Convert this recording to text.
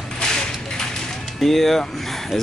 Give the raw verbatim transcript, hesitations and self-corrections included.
Yeah.